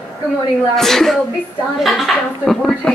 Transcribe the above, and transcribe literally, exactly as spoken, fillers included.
Good morning, Larry. Well, this started as just a routine.